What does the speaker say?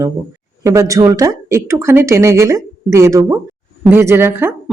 নেব। এবার ঝোলটা একটুখানি টেনে গেলে দিয়ে দেবো ভেজে রাখা।